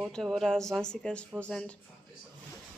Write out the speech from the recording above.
Oder sonstiges wo sind.